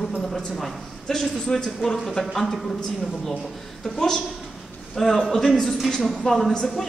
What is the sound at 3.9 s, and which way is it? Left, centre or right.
A woman's voice, centre.